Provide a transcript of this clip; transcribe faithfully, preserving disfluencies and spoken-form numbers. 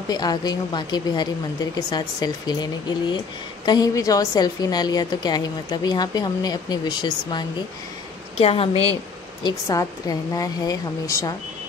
पे आ गई हूँ बांके बिहारी मंदिर के साथ सेल्फी लेने के लिए। कहीं भी जाओ सेल्फी ना लिया तो क्या ही मतलब। यहाँ पे हमने अपने विशेस मांगे, क्या हमें एक साथ रहना है हमेशा।